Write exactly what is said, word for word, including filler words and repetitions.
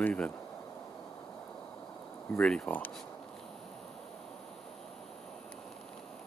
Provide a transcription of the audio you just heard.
Moving really fast.